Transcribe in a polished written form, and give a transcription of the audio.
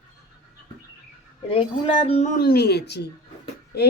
Regular নুন নিয়েছি। এই।